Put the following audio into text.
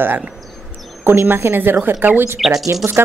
Con imágenes de Roger Kawich para Tiempos.